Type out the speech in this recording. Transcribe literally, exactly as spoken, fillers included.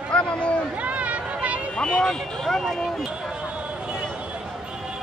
Mamun, Mamun, Mamun.